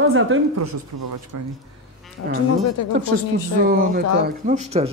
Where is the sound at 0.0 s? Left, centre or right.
Right.